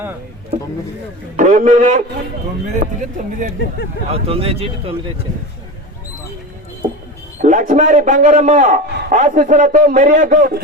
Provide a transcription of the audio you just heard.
9. 9 9 వచ్చింది. లక్ష్మారి బంగారమ్మ ఆశీస్సులతో మరియా గౌడ్.